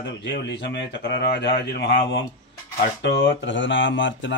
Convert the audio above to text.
விஜயவல்லி சமேத சக்கரராஜாஜி நமஹ. ஓம் அஷ்டோத்திர சதநாமார்ச்சனா.